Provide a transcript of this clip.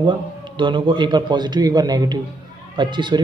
हुआ, दोनों को एक बार पॉजिटिव एक बार नेगेटिव, 25 और।